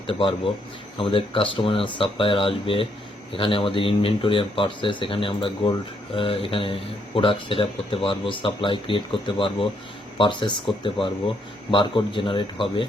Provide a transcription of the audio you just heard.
পারবো। আমাদের customer and supplier আসবে। এখানে আমাদের inventory and purchase, এখানে আমরা গোল্ড এখানে product set up করতে পারবো, সাপ্লাই ক্রিয়েট করতে পারবো, পারচেস করতে পারবো, বারকোড জেনারেট হবে।